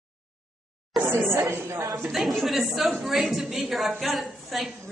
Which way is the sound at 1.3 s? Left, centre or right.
Right.